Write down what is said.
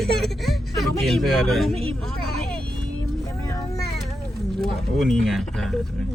กินเสื้อด้วย ไม่อิ่มอ๋อไม่อิ่มยังไม่เอา โอ้นี่ไงผ้า